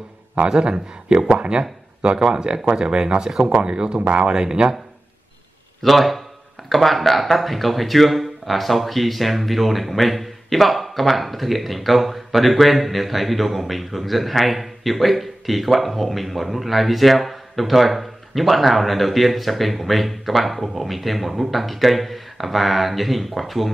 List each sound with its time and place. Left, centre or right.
0.5 s speech: centre
5.8 s a man's voice: centre